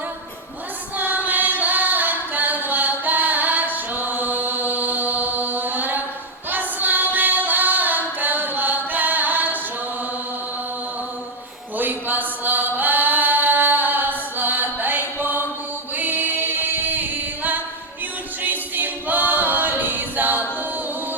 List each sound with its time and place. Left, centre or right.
0.9 s chant: right
6.5 s music: right
11.8 s chant: right
16.0 s singing: right
18.4 s a capella: right